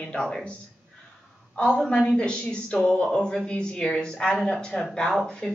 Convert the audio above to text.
All the money that she stole over these years added up to about